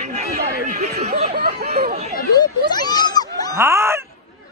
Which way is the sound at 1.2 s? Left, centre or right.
Right.